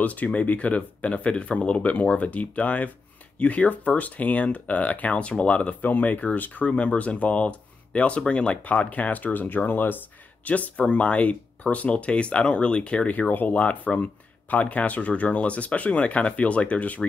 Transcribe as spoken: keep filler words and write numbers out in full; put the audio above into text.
Those two maybe could have benefited from a little bit more of a deep dive. You hear firsthand uh, accounts from a lot of the filmmakers, crew members involved. They also bring in like podcasters and journalists. Just for my personal taste, I don't really care to hear a whole lot from podcasters or journalists, especially when it kind of feels like they're just